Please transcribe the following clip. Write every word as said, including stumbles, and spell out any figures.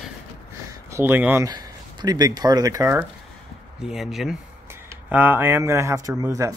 Holding on a pretty big part of the car, the engine. Uh, I am gonna have to remove that.